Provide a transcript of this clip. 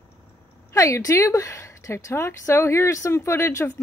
Hi YouTube, TikTok. So here's some footage of